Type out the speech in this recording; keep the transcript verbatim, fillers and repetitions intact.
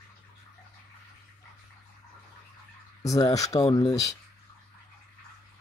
Sehr erstaunlich.